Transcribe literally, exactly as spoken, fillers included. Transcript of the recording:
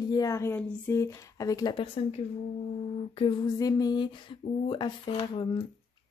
À réaliser avec la personne que vous, que vous aimez ou à faire euh,